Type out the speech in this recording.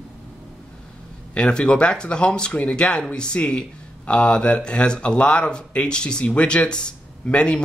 And if we go back to the home screen again, we see that it has a lot of HTC widgets, many